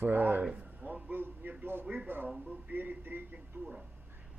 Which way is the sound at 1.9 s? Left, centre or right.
Right.